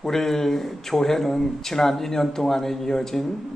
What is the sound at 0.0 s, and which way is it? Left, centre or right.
A man's voice, centre.